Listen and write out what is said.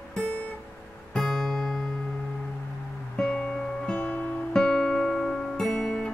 (no speech)